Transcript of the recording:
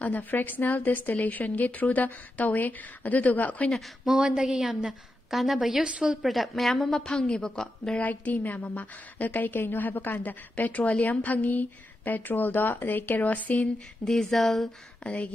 ꯑꯗꯨꯅ ꯐ꯭ꯔꯦꯛꯁꯅꯦꯜ ꯗꯤꯁꯇꯤꯂꯦꯁꯟꯒꯤ ꯊ꯭ꯔꯨꯗ ꯇꯧꯋꯦ꯫ ꯑꯗꯨꯗꯨꯒ ꯑꯩꯈꯣꯏꯅ ꯃꯉꯣꯟꯗꯒꯤ ꯌꯥꯝꯅ ꯀꯥꯟꯅꯕ ꯌꯨꯁꯐꯨꯜ ꯄ꯭ꯔꯗꯛ ꯃꯌꯥꯝ ꯑꯃ ꯐꯪꯉꯦꯕꯀꯣ, ꯚꯦꯔꯥꯏꯇꯤ ꯃꯌꯥꯝ ꯑꯃ꯫ ꯑꯗ ꯀꯩ ꯀꯩꯅꯣ ꯍꯥꯏꯕ ꯀꯥꯟꯗ ꯄꯦꯇ꯭ꯔꯣꯂꯤꯌꯝ ꯐꯪꯉꯤ, ꯄꯦꯇ꯭ꯔꯣꯜꯗꯣ, ꯑꯗꯩ ꯀꯦꯔꯣꯁꯤꯟ, ꯗꯤꯖꯜ, ꯑꯗꯒꯤ।